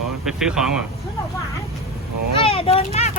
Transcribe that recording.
ไปซื้อของเหรอ ซื้อขนมหวาน อ๋อ ไอ้อะเดินมาก